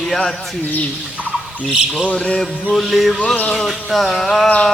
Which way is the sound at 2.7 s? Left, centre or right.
Centre.